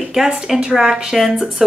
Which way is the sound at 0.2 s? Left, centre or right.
Centre.